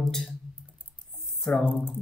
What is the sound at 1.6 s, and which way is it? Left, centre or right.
Speech, left.